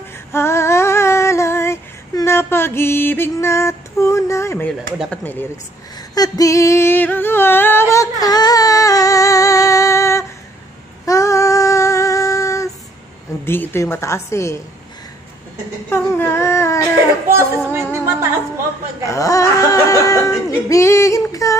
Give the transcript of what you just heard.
Alay na pag-ibig na tunay. Dapat may lyrics. At di magwawakas. Hindi ito yung mataas eh. Pangarap Boses mo hindi mataas mo pag ang ibigin ka.